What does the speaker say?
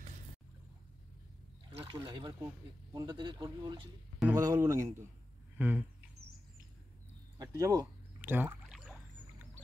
এবার চলে, এবার কোনটা থেকে করবি বলেছিলি? কোনো কথা বলবো না কিন্তু। হুম। একটু যাবো? যা।